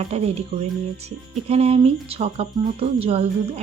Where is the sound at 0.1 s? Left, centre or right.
Right.